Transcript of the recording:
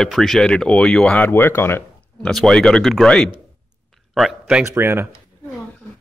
Appreciated all your hard work on it. That's why you got a good grade. All right, thanks, Brianna. You're welcome.